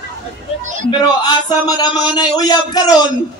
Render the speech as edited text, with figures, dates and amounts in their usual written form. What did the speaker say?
Pero asa man ang mga naiuyab karon?